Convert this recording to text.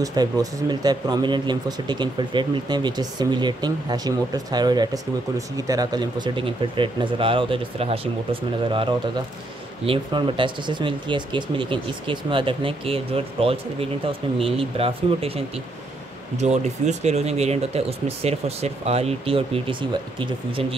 Fibrosis मिलता है, prominent lymphocytic infiltrate मिलते हैं which is simulating Hashimoto's thyroiditis के बिल्कुल उसी की तरह का लिम्फोसिटिक इन्फिल्ट्रेट नज़र आ रहा होता है जिस तरह हैशीमोटोस में नज़र आ रहा होता था। Lymph node metastasis मिलती है इस केस में, लेकिन इस केस में याद रखना है कि जो toll cell variant था उसमें मेनली ब्राफ म्यूटेशन थी, जो diffuse sclerosing variant होता है उसमें सिर्फ और सिर्फ RET और PTC की जो फ्यूजन।